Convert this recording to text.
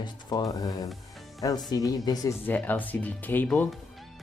Just for LCD, this is the LCD cable.